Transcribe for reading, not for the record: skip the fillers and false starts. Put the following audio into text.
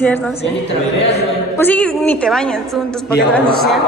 Cierto, sí. Ya ni trapeas, güey. Pues sí, ni te bañas tú, entonces ¿por qué te vas a ensuciar?